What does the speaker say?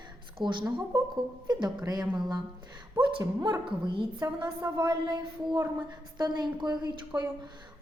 З кожного боку відокремила. Потім морквиця в нас овальної форми з тоненькою гичкою.